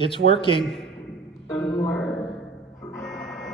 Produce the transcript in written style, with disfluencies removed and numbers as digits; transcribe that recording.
It's working. More.